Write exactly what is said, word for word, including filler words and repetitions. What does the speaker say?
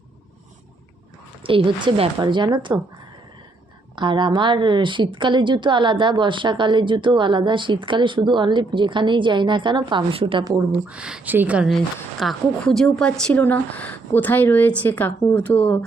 এই হচ্ছে ব্যাপার, জানো তো। আর আমার শীতকালের জুতো আলাদা, বর্ষাকালের জুতোও আলাদা। শীতকালে শুধু অনলি যেখানেই যাই না কেন পামশুটা পরবো, সেই কারণে। কাকু খুঁজেও পাচ্ছিল না কোথায় রয়েছে। কাকু তো।